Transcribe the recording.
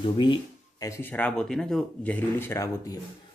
जो भी ऐसी शराब होती है ना, जो जहरीली शराब होती है,